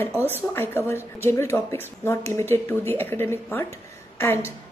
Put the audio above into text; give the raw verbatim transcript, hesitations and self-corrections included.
And also I cover general topics not limited to the academic part, and